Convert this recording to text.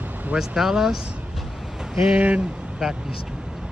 West Dallas and Bagby Street.